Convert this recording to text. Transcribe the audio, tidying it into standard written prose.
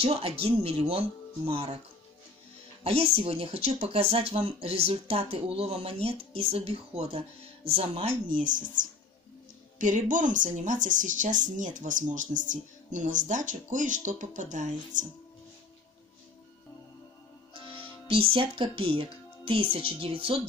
1 миллион марок. А я сегодня хочу показать вам результаты улова монет из обихода за май месяц. Перебором заниматься сейчас нет возможности, но на сдачу кое-что попадается. 50 копеек, 1900.